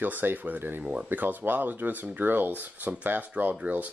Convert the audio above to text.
Feel safe with it anymore, because while I was doing some drills, some fast draw drills,